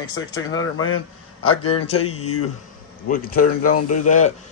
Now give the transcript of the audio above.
1600, man, I guarantee you we can turn it on and do that.